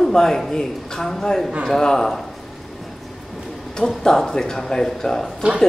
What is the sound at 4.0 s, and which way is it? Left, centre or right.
A man's voice, centre.